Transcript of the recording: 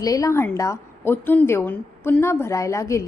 भरलेला हंडा ओतून देऊन पुन्हा भरायला गेली.